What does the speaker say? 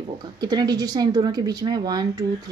होगा। कितने डिजिट्स हैं इन दोनों के बीच में? 1 2 3।